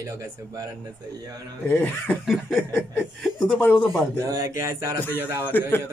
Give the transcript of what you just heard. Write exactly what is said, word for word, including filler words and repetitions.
Lo que se paran, no sé yo, ¿no? Eh, ¿Tú te paras en otra parte? No, es que a esa hora yo estaba, yo.